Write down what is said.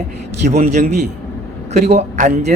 기본 정비 그리고